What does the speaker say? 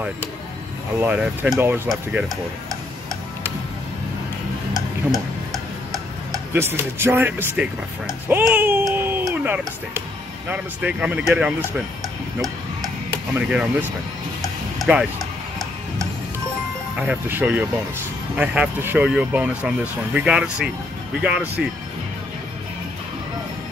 I lied. I have $10 left to get it for you. Come on. This is a giant mistake, my friends. Oh, not a mistake. Not a mistake. I'm going to get it on this spin. Nope. I'm going to get it on this spin. Guys, I have to show you a bonus. I have to show you a bonus on this one. We got to see. We got to see.